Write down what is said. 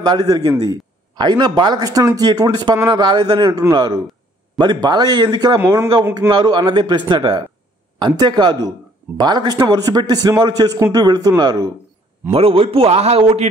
దాడి జరిగింది. అయినా బాలకృష్ణ నుంచి ఎటువంటి స్పందన రాలేదని అంటున్నారు. మరి బాలయ్య ఎందుకలా మౌనంగా ఉంటున్నారు అన్నదే ప్రశ్నట. అంతేకాదు, బాలకృష్ణ వరుసపెట్టి సినిమాలు చేసుకుంటూ వెళుతున్నారు. మరోవైపు ఆహా OTT.